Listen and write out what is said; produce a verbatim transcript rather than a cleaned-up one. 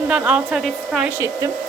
Bundan altı adet sipariş ettim.